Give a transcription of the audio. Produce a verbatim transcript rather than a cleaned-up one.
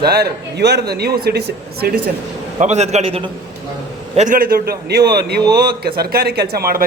Sir, you are ನೀವು cities citizen. ವಾಪಸ್ ಎತ್ಕೊಳ್ಳಿ ದುಡ್ಡು, ಎತ್ಕೊಳ್ಳಿ ದುಡ್ಡು. ನೀವು ನೀವು ಕೆ- ಸರ್ಕಾರಿ ಕೆಲಸ ಮಾಡ್ಬೇಕು.